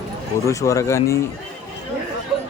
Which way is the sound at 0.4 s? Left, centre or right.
Centre.